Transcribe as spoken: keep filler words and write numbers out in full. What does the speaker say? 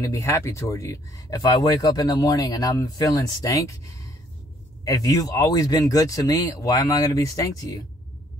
To be happy toward you. If I wake up in the morning and I'm feeling stank, if you've always been good to me, why am I gonna be stank to you?